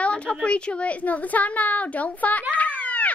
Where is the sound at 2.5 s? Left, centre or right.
Left.